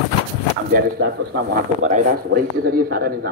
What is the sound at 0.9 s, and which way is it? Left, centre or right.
Speech, right.